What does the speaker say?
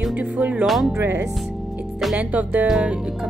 Beautiful long dress. It's the length of the